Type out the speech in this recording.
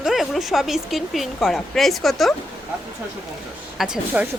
এগুলো সবই screen print করা। প্রাইস কত? মাত্র 650। আচ্ছা, 600।